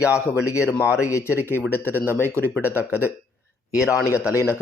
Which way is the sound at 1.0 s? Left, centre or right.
Left.